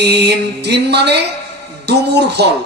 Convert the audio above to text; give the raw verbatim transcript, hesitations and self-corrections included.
তিন মানে ডুমুর ফল।